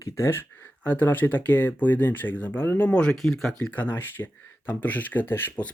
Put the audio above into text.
Też, ale to raczej takie pojedyncze egzemplarze, no może kilka, kilkanaście, tam troszeczkę też pod.